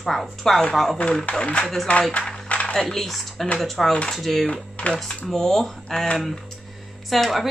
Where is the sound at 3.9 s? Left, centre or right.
Left.